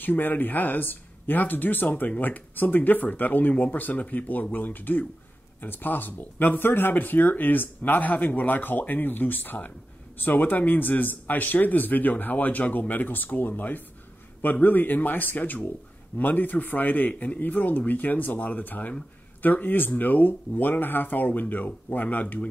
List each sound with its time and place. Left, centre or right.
0.0 s speech: left